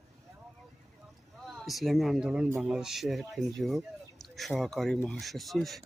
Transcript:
ইসলামী আন্দোলন বাংলাদেশের কেন্দ্রীয় সহকারী মহাসচিব।